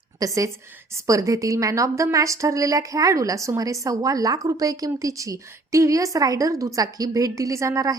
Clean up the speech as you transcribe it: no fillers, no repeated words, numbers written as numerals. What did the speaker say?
तसेच स्पर्धेतील man of the match ठरलेल्या खेळाडूला सुमारे 1.25 लाख रुपये किमतीची TVS rider दुचाकी भेट दिली जाणार आहे.